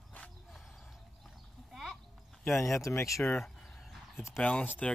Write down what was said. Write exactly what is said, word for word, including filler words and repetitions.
Like that? Yeah, and you have to make sure it's balanced there.